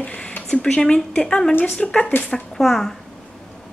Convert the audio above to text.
Semplicemente, ah, ma il mio struccante sta qua.